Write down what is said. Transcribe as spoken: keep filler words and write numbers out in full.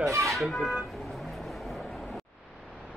बिल्कुल।